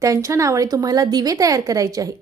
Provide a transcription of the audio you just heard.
त्यांच्या नावाने तुम्हाला दिवे तयार करायचे आहे.